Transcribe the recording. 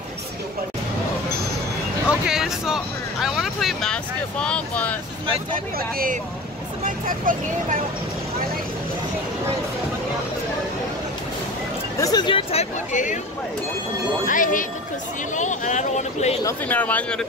Okay, so I want to play basketball, but this is my type of game. This is my type of game. I like to This is your type of game? I hate the casino and I don't want to play nothing that reminds me of the